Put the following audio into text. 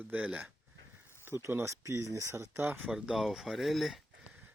Деля. Тут у нас пізні сорта, Фардау Фарелі.